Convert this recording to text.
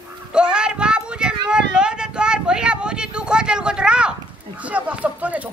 तोहर बाबू जे मरलो त तोहर भैया भौजी दुखो देलको तोरा। से बात सब तोरे छौ।